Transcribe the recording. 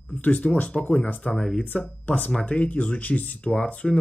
То есть ты можешь спокойно остановиться, посмотреть, изучить ситуацию.